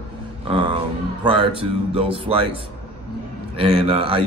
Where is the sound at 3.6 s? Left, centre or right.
Centre.